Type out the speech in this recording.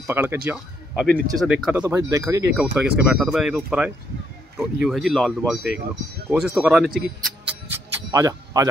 पकड़ के जी हाँ। अभी नीचे से देखा था तो भाई देखा कि कबूतर किसके बैठा था भाई, ये तो ऊपर आए तो यू है जी लाल दुबाल, देख लो। कोशिश तो करा नीचे की, आजा आजा।